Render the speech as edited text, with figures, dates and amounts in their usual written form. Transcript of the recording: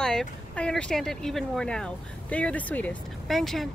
I understand it even more now. They are the sweetest. Bangchan,